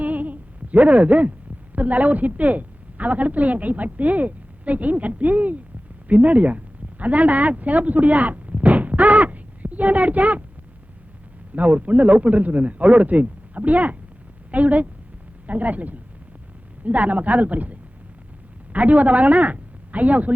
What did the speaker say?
ஏதுடா இது? இருந்தாலே ஒரு சிட்டு, அவ கழுத்துல என் கை பட்டு, இந்த செயின் கட்டு. பின்னாடியா? அதான்டா சிகப்பு சுடிதார். ஆ, ஏன்டா அடிச்ச? நான் ஒரு பொண்ணை லவ் பண்றேன்னு சொன்னேனே, அவளோட செயின். அப்படியா? கைவிடு. கங்க்ராச்சுலேஷன். இந்தா நம்ம காதல் பரிசு. அடி உத வாங்கினா ஐயா சொல்லி.